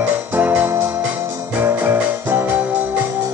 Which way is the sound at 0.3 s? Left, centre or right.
Centre.